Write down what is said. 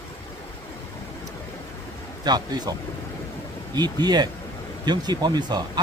자, 여기서 이 뒤에 경치 보면서.